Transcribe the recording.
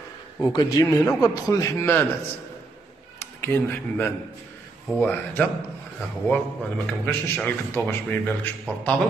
وكتجي من هنا وكتدخل الحمامات. كاين الحمام هو هذا، ها هو. أنا ما كنبغيش نشعل لك الضو باش ما يبانلكش ال portable.